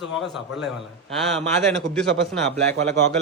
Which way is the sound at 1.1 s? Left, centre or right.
Centre.